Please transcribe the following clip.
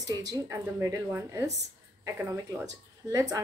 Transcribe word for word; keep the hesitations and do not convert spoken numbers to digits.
Staging, and the middle one is economic logic. Let's